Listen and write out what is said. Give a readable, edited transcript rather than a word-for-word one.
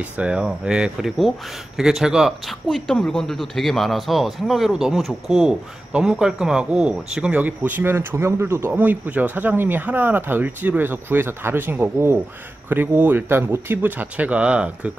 있어요. 예, 그리고 되게 제가 찾고 있던 물건들도 되게 많아서 생각외로 너무 좋고 너무 깔끔하고, 지금 여기 보시면은 조명들도 너무 이쁘죠. 사장님이 하나하나 다 을지로에서 구해서 다루신 거고, 그리고 일단 모티브 자체가 그